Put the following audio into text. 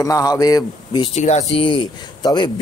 হবে বৃশ্চিক রাশি। তবে।